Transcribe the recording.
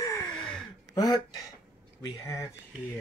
But we have here.